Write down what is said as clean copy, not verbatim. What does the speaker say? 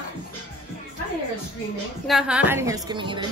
I didn't hear her screaming. Uh-huh, I didn't hear her screaming either.